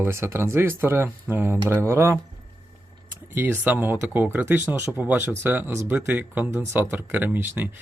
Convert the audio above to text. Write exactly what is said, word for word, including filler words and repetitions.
Транзистори, е, драйвера. І з самого такого критичного, що побачив, це збитий конденсатор керамічний.